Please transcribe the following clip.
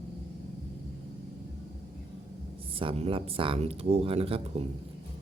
สำหรับ 3 ตัวนะครับผม